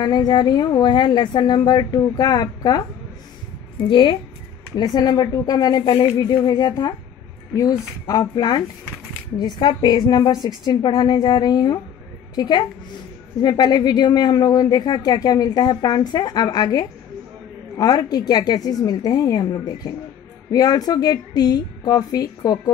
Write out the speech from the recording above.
पढ़ाने जा रही हूँ वो है लेसन नंबर 2 का आपका। ये लेसन नंबर 2 का मैंने पहले वीडियो भेजा था use of plant, जिसका पेज नंबर 16 पढ़ाने जा रही हूँ। ठीक है, इसमें पहले वीडियो में हम लोगों ने देखा क्या क्या मिलता है प्लांट से, अब आगे और कि क्या क्या चीज़ मिलते हैं ये हम लोग देखेंगे। We also get tea, coffee, cocoa.